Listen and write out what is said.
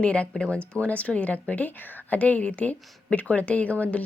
ನೀರು ಹಾಕ್ಬಿಡಿ, ಒಂದು ಸ್ಪೂನಷ್ಟು ನೀರು ಹಾಕ್ಬೇಡಿ. ಅದೇ ಈ ರೀತಿ ಬಿಟ್ಕೊಳ್ಳುತ್ತೆ. ಈಗ ಒಂದು.